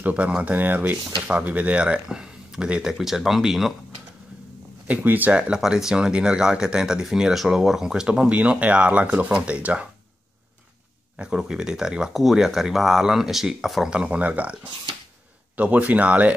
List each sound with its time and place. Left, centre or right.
0.0 s speech: centre
4.8 s speech: right
5.3 s speech: centre
11.1 s speech: centre
13.8 s speech: centre